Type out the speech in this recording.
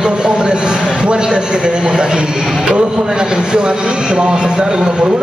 Dos hombres fuertes que tenemos aquí. Todos ponen atención aquí, se vamos a sentar uno por uno.